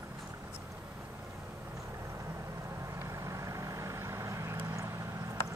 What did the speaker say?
(no speech)